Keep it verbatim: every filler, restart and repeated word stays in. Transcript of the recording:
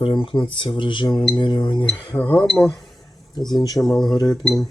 Перемкнутися в режим вимірювання гамма з іншим алгоритмом.